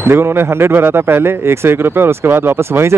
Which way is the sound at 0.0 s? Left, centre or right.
Right.